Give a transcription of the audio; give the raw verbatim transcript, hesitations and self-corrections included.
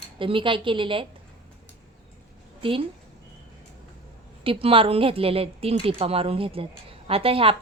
तर मी काय केलेले आहेत, तीन टिप मारून घेतलेले आहेत, तीन टिपा मारून घेतल्यात. आता ह्या.